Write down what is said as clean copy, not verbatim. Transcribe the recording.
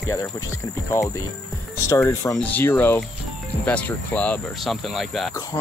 Together, which is going to be called the Started From Zero Investor Club or something like that.